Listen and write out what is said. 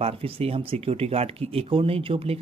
बार फिर से हम सिक्योरिटी गार्ड की एक और नई जॉब लेकर।